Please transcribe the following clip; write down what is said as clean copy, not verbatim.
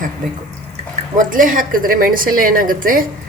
ಹಾಕಬೇಕು. ಮೊದಲೇ ಹಾಕಿದ್ರೆ ಮೆಣಸೆಲ್ಲ ಏನಾಗುತ್ತೆ?